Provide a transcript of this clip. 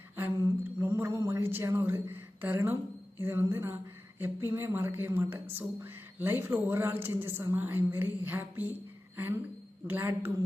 I'm ரொம்ப ரொம்ப மகிழ்ச்சியான ஒரு தருணம். இதை வந்து நான் எப்பயுமே மறக்கவே மாட்டேன். ஸோ லைஃப்பில் ஒரு ஆள் சேஞ்சஸ் ஆனால் I am very happy and glad to.